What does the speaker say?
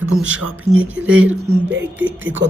এরকম শপিং এ গেলে এরকম ব্যাগ দেখতে কত।